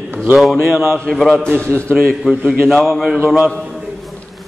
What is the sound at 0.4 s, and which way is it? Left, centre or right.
Speech, centre.